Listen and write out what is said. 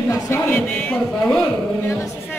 No sé quién es, por favor. Pero no se sabe.